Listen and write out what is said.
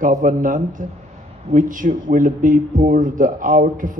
Covenant, which will be poured out.